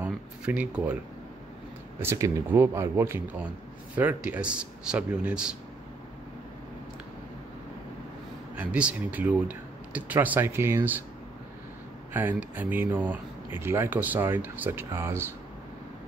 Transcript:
Chloramphenicol. The second group are working on 30S subunits, and this include tetracyclines and aminoglycoside such as